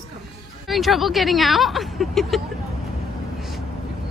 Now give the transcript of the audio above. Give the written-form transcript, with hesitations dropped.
Having trouble getting out?